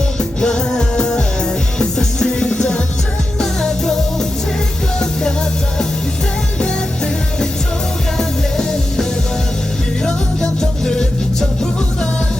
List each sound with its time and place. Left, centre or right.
0.2 s music: left
6.6 s music: left
10.4 s music: centre